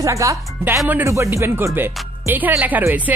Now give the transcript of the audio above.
টাকা ডায়মন্ডের উপর ডিপেন্ড করবে। এইখানে লেখা রয়েছে।